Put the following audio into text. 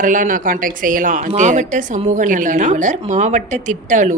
நான் கான்டாக்ட் செய்யலாம்? மாவட்ட சமூக நல அலுவலர், மாவட்ட திட்ட அலுவலர்.